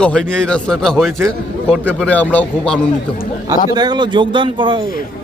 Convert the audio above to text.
হয়নি, এই রাস্তাটা হয়েছে, করতে পেরে আমরাও খুব আনন্দিত। আজকে দেখা গেল যোগদান করা।